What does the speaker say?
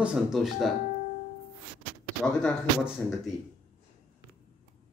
ಸಂತೋಷದ ಸ್ವಾಗತಾರ್ಹವಾದ ಸಂಗತಿ.